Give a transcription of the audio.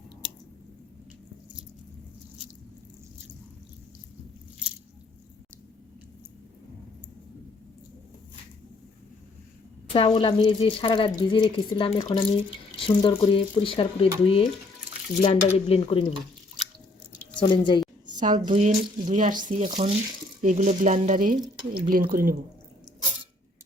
চাউল আমি এই যে সারা রাত ভিজিয়ে রেখেছিলাম, এখন আমি সুন্দর করে পরিষ্কার করে ধুয়ে ব্লেন্ডারে ব্লেন্ড করে নেব। চলেন যাই। চাল ধুয়ে ধুয়ে আসছি, এখন এগুলো ব্লেন্ডারে ব্লেন্ড করে নেব।